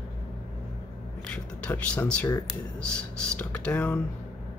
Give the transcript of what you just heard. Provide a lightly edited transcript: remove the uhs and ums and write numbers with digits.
Make sure the touch sensor is stuck down.